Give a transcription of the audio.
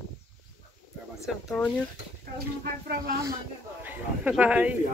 Seu Antônio. Não vai provar a manga agora. Vai.